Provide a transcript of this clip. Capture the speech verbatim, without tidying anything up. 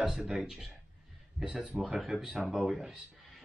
ასე დაიჭირე. ესეც მოხერხების ამბავი არის.